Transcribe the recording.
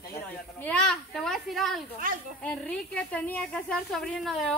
Mira, te voy a decir algo. Enrique tenía que ser sobrino de